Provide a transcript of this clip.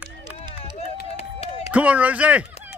Come on, Rosie.